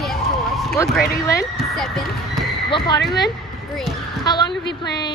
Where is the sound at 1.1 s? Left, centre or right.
Centre.